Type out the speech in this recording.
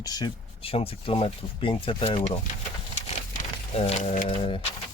3000 km, 500 euro.